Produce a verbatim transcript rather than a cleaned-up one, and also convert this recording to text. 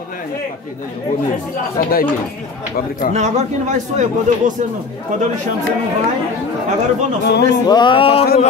Só dez mil, pra brincar. Não, agora quem não vai sou eu. Quando eu vou, você não. Quando eu lhe chamo, você não vai. Agora eu vou não. Só desse. Vamos.